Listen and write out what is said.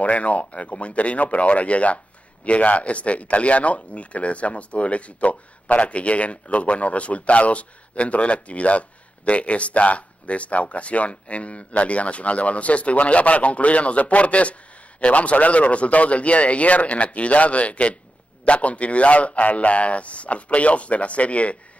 Moreno como interino, pero ahora llega este italiano, y que le deseamos todo el éxito para que lleguen los buenos resultados dentro de la actividad de esta ocasión en la Liga Nacional de Baloncesto. Y bueno, ya para concluir en los deportes, vamos a hablar de los resultados del día de ayer en la actividad que da continuidad a los playoffs de la serie.